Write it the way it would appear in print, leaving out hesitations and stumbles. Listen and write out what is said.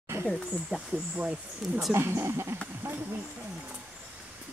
Her seductive voice, you know. It's okay.